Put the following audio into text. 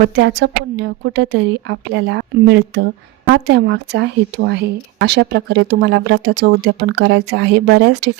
व त्याचं पुण्य कुठंतरी आपल्याला मिळतं. हा त्यामागचा हेतू आहे. अशा प्रकारे तुम्हाला व्रताचं उद्यापन करायचं आहे. बऱ्याच ठिकाणी.